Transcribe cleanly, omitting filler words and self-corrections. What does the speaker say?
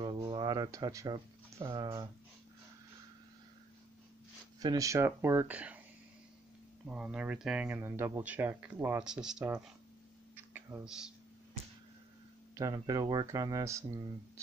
A lot of touch-up, finish up work on everything, and then double check lots of stuff because I've done a bit of work on this and